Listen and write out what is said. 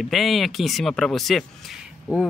Bem aqui em cima para você o